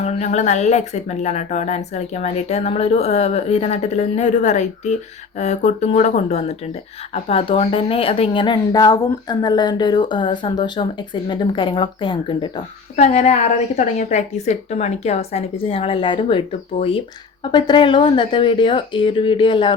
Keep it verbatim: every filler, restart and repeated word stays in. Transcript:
ഞങ്ങൾ നല്ല എക്സൈറ്റ്മെൻറ്റിലാണ് കേട്ടോ ഡാൻസ് കളിക്കാൻ വേണ്ടിയിട്ട്. നമ്മളൊരു വീരനാട്യത്തിൽ തന്നെ ഒരു വെറൈറ്റി കൊട്ടും കൂടെ കൊണ്ടുവന്നിട്ടുണ്ട്. അപ്പോൾ അതുകൊണ്ട് തന്നെ അതെങ്ങനെ ഉണ്ടാവും എന്നുള്ളതിന്റെ ഒരു സന്തോഷവും എക്സൈറ്റ്മെൻറ്റും കാര്യങ്ങളൊക്കെ ഞങ്ങൾക്കുണ്ട് കേട്ടോ. അപ്പോൾ അങ്ങനെ ആറരയ്ക്ക് തുടങ്ങിയ പ്രാക്ടീസ് എട്ട് മണിക്ക് അവസാനിപ്പിച്ച് ഞങ്ങളെല്ലാവരും വീട്ടിൽ പോയി. അപ്പോൾ ഇത്രയേ ഉള്ളൂ ഇന്നത്തെ വീഡിയോ. ഈ ഒരു വീഡിയോ എല്ലാവർക്കും.